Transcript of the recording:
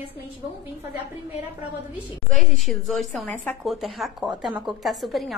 Minhas clientes vão vir fazer a primeira prova do vestido. Os dois vestidos hoje são nessa cor terracota, é uma cor que tá super em